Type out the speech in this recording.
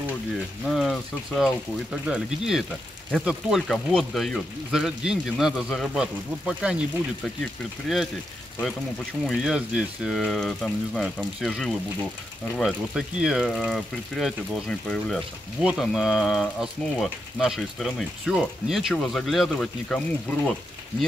Дороги, на социалку и так далее. Где это? Это только вот дает. Деньги надо зарабатывать. Вот пока не будет таких предприятий, поэтому почему и я здесь, там, не знаю, там все жилы буду рвать. Вот такие предприятия должны появляться. Вот она основа нашей страны. Все, нечего заглядывать никому в рот.